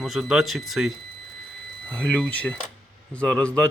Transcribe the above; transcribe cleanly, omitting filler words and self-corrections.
Може, датчик цей глюче. Зараз датчик.